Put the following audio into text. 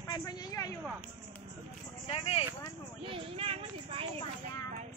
ไปพญายอยู่บ่ จักเด้บ่ทันหู นี่อีนางมันสิไป